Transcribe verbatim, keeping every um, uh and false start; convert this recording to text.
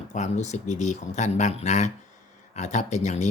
ความรู้สึกดีๆของท่านบ้างนะ ถ้าเป็นอย่างนี้